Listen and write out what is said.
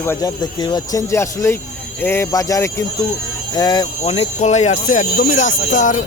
বাজার দেখতে পাচ্ছেন যে আসলেই বাজারে কিন্তু অনেক কলাই আসছে, একদমই রাস্তার।